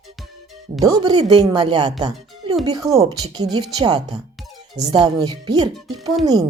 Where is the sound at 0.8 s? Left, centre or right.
Centre.